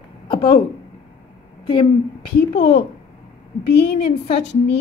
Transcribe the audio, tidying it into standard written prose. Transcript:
About them people being in such need.